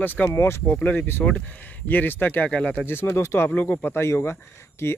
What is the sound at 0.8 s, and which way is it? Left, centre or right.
Speech, left.